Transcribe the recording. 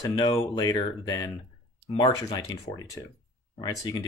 to no later than March of 1942. All right, so you can